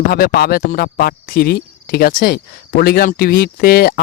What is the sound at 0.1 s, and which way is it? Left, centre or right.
Speech, left.